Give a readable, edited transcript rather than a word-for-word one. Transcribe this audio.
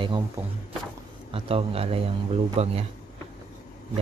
Yang ompong atau nggak ada yang berlubang ya.